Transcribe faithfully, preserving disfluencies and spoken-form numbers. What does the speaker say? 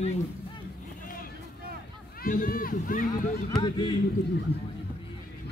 Kada budete spremni, dođite da krenemo tržište.